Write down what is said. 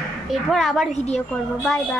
এরপর আবার ভিডিও করবো। Bye bye.